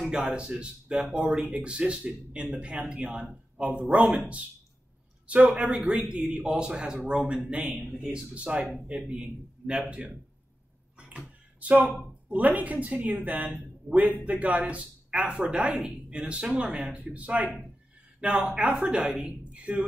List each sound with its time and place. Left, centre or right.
0.1 s speech: centre
5.2 s speech: right
11.0 s a sound: right
12.3 s speech: right